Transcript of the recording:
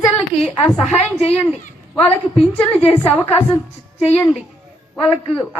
గిరిజనులకి ఆ సహాయం చేయండి, వాళ్ళకి పింఛన్లు చేసే అవకాశం చేయండి, వాళ్ళకు.